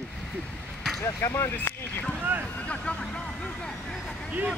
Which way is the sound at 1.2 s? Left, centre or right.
Left.